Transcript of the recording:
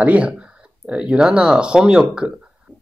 عليها. يولانا خوميوك.